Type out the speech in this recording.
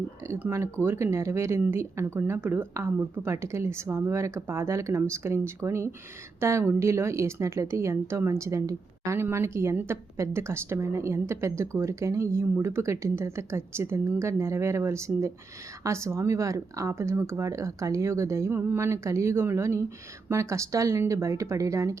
మన కోరిక నెరవేరింది అనుకున్నప్పుడు ఆ ముడుపు పట్టుకెళ్ళి స్వామివారి యొక్క పాదాలకు నమస్కరించుకొని తన ఉండిలో వేసినట్లయితే ఎంతో మంచిదండి. కానీ మనకి ఎంత పెద్ద కష్టమైనా, ఎంత పెద్ద కోరికైనా ఈ ముడుపు కట్టిన తర్వాత ఖచ్చితంగా నెరవేరవలసిందే. ఆ స్వామివారు ఆపదముఖవాడు, ఆ కలియుగ దైవం మన కలియుగంలోని మన కష్టాల నుండి బయటపడేయడానికి.